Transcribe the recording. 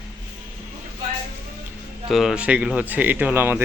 তো সেগুলো হচ্ছে, এটা হলো আমাদের।